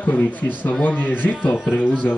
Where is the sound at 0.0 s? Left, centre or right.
Left.